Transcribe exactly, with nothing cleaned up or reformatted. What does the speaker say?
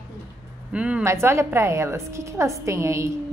Hum, mas olha pra elas, o que que elas têm aí?